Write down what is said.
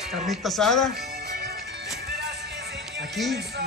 Carnita asada. Aquí.